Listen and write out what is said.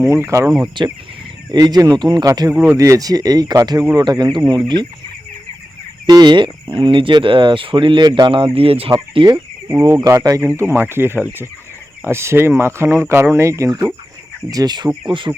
মূল কারণ হচ্ছে এই যে নতুন কাঠের গুঁড়ো দিয়েছি, এই কাঠের গুঁড়োটা কিন্তু মুরগি পেয়ে নিজের শরীরের ডানা দিয়ে ঝাপটিয়ে পুরো গাটায় কিন্তু মাখিয়ে ফেলছে। আর সেই মাখানোর কারণেই কিন্তু যে সূক্ষ্ম সূক্ষ্ম।